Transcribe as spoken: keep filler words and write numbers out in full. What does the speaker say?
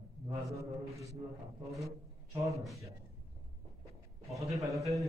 دو هزار دلار دویست و هفتاد و چهار نتیجه. با خاطر پیدا کردن.